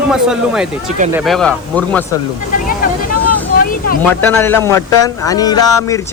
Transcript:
मसल्लूम आहे ते चिकन रे बघा, मुर्ग मसल्लूम. मटन आलेला, मटन आणि हिला मिरच्या.